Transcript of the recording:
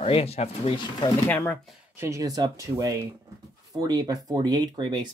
Sorry, I just have to reach in front of the camera. Changing this up to a 48 by 48 gray base.